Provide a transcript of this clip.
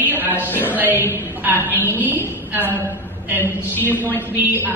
She played Amy, and she is going to be